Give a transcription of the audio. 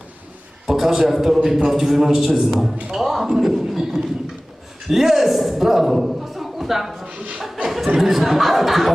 Pokażę, jak to robi prawdziwy mężczyzna. Jest! Brawo! To są uda. To tak, ty.